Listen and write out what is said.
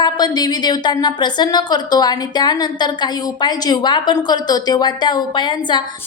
आपण देवी देवतांना प्रसन्न करतो आणि त्यानंतर काही उपाय जेव्हा आपण करतो तेव्हा त्या उपायांचा.